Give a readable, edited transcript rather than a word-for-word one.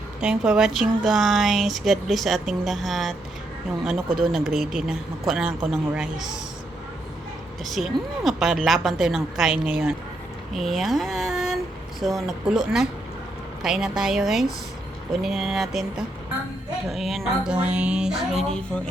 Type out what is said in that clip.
Thank for watching, guys. God bless sa ating lahat. Yung ano ko doon, nag-ready na. Magkuha na ako ng rice. Kasi, mapalaban tayo ng kain ngayon. Ayan. So, nagkulo na. Kain na tayo, guys. Kunin na natin to. So, ayan na, guys. Ready for